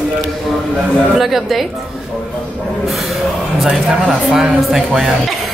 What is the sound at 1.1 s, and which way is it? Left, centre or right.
Speech, centre.